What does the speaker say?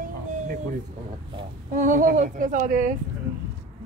猫に捕まった。お疲れ様です。